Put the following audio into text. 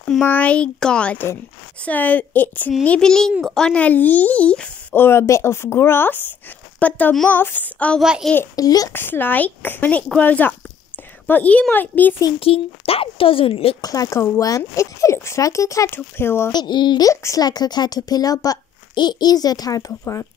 my garden. So it's nibbling on a leaf or a bit of grass, but the moths are what it looks like when it grows up. But you might be thinking, that doesn't look like a worm. It looks like a caterpillar. It looks like a caterpillar, but it is a type of worm.